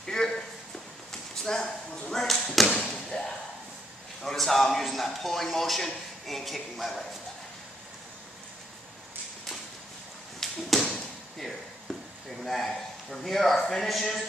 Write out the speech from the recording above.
Here, snap, once I'm ready, down. Notice how I'm using that pulling motion and kicking my legs back. Here, take an angle. From here, our finishes.